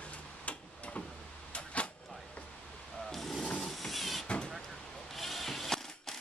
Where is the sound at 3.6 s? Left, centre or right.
Centre.